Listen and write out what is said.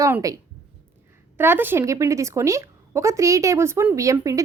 ఉంటాయి. తర్వాత శనగపిండి తీసుకొని ఒక 3 టేబుల్ స్పూన్ బియ్యం పిండి.